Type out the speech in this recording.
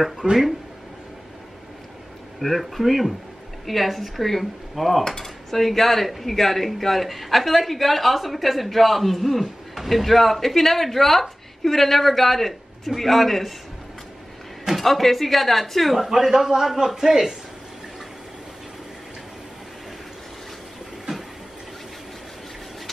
Cream? Is it cream? Yes, it's cream. Oh. So he got it. He got it. He got it. I feel like he got it also because it dropped. It dropped. If he never dropped, he would have never got it, to be honest. Okay, so you got that too. But it doesn't have no taste.